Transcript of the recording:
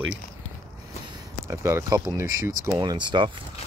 I've got a couple new shoots going and stuff.